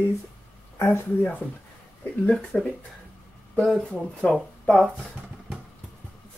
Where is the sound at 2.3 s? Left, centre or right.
Left.